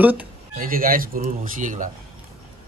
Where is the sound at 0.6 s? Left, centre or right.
Right.